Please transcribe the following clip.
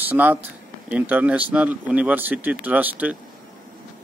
International University Trust.